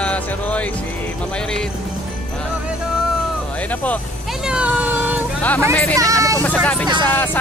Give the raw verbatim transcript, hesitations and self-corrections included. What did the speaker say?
Sir Roy, si Mama Irene. Hello, hello! Oh, ayun na po. Hello! Ah, Mama Irene, ano po masasabi niyo sa, sa